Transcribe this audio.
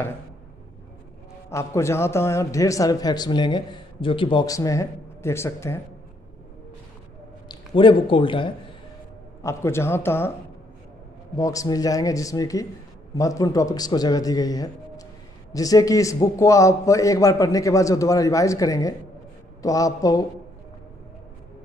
आपको जहाँ तहाँ यहाँ ढेर सारे फैक्ट्स मिलेंगे जो कि बॉक्स में है, देख सकते हैं। पूरे बुक को उल्टा है, आपको जहाँ तहाँ बॉक्स मिल जाएंगे जिसमें कि महत्वपूर्ण टॉपिक्स को जगह दी गई है, जिसे कि इस बुक को आप एक बार पढ़ने के बाद जब दोबारा रिवाइज करेंगे तो आप।